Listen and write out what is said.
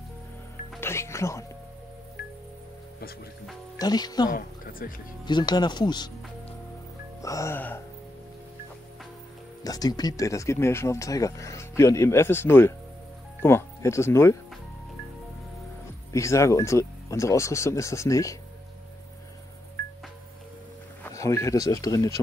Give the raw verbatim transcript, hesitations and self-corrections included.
Da liegt ein Knochen. Was wurde gemacht? Da liegt ein Knochen. Ja, tatsächlich. Wie so ein kleiner Fuß. Ah. Das Ding piept, ey. Das geht mir ja schon auf den Zeiger. Hier, und E M F ist null. Guck mal, jetzt ist null. Wie ich sage, unsere, unsere Ausrüstung ist das nicht. Das habe ich halt des Öfteren jetzt schon.